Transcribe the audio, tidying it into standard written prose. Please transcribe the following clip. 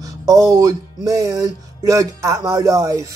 Old man, look at my life.